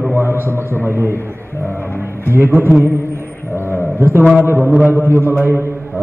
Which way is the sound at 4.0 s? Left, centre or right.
Right.